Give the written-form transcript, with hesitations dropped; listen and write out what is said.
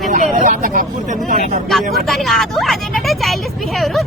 కక్కుర్తని కాదు, అదేంటంటే childish behaviour.